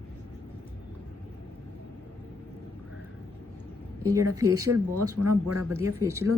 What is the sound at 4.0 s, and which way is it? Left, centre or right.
Speech, centre.